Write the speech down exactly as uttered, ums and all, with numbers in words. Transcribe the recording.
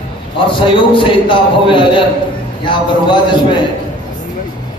और सहयोग से इतना भव्य आयोजन यहाँ पर हुआ, जिसमें।